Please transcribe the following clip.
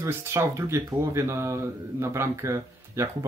Strzał w drugiej połowie na bramkę Jakuba.